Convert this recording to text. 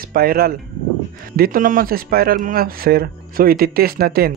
Spiral. Dito naman sa spiral mga sir, so ititest natin.